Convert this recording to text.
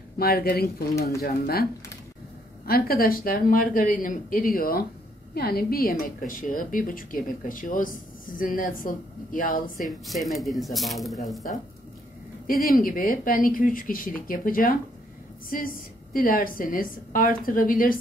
Margarin kullanacağım ben. Arkadaşlar, margarinim eriyor. Yani bir yemek kaşığı, 1,5 yemek kaşığı. O sizin nasıl yağlı sevip sevmediğinize bağlı biraz da. Dediğim gibi ben 2-3 kişilik yapacağım. Siz dilerseniz artırabilirsiniz.